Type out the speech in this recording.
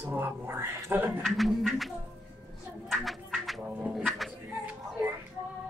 A lot more.